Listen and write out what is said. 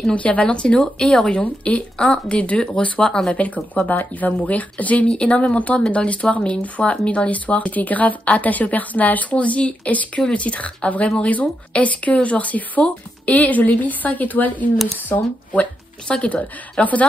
Donc il y a Valentino et Orion et un des deux reçoit un appel comme quoi bah il va mourir. J'ai mis énormément de temps à me mettre dans l'histoire, mais une fois mis dans l'histoire, j'étais grave attachée au personnage. On se dit, est-ce que le titre a vraiment raison? Est-ce que genre c'est faux? Et je l'ai mis 5 étoiles il me semble. Ouais, 5 étoiles. Alors faut savoir